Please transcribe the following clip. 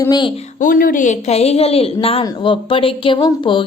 உன்னுடைய கைகளில் நான் ஒப்படைக்கவும்.